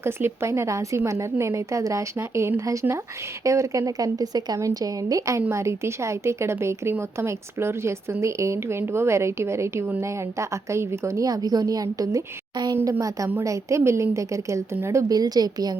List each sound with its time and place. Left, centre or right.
0.0 s a woman's voice: right
11.3 s a woman's voice: right
15.1 s a woman's voice: right